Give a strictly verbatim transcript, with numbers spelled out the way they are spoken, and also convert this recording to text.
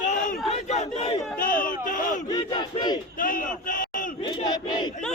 Down, down, B J P. Down, down. B J P.